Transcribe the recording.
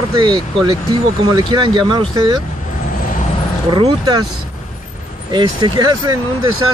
Colectivo, como le quieran llamar ustedes, rutas, que hacen un desastre.